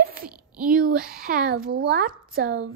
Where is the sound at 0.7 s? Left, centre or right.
Right.